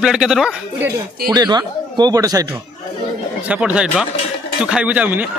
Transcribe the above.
Plate କେତେ ଟଙ୍କା? 20 ଟଙ୍କା। କୋଉ ପଟ ସାଇଡ଼୍ର? ସେପଟ ସାଇଡ଼୍ର। ତୁ ଖାଇବୁ ଚାଉମିନ?